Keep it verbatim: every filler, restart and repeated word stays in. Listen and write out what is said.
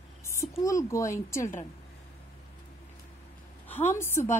School going children. हम सुबह।